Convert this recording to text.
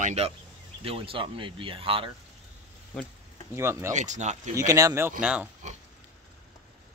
Wind up doing something, it'd be hotter. What, you want milk? It's not too bad. You can have milk now.